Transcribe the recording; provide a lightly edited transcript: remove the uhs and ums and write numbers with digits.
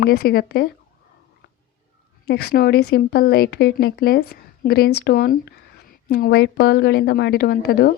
ನಿಮಗೆ ಸಿಗುತ್ತೆ. ನೆಕ್ಸ್ಟ್ ನೋಡಿ, simple light weight necklace, green stone, white ಪರ್ಲ್ಗಳಿಂದ ಮಾಡಿರುವಂಥದ್ದು.